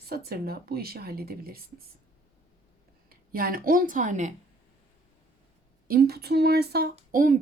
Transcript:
Satırla bu işi halledebilirsiniz. Yani 10 tane input'um varsa 10.